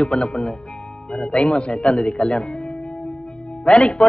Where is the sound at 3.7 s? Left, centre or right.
Left.